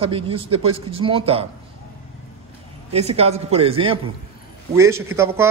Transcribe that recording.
Saber disso depois que desmontar. Esse caso aqui, por exemplo, o eixo aqui estava com